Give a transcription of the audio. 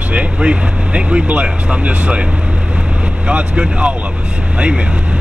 Ain't we blessed? I'm just saying. God's good to all of us. Amen.